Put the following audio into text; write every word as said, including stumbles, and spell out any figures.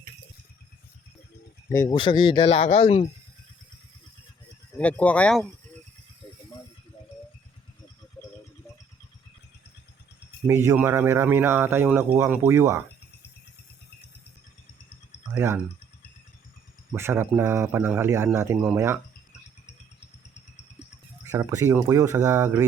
May gusagi dalagan. Nagkuha kayo. Medyo marami-rami na ata yung nakuhang puyo ah. Ayan. Masarap na pananghalian natin mamaya. Masarap kasi yung puyo sa.